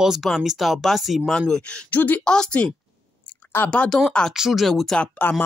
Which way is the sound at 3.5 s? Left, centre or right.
Left.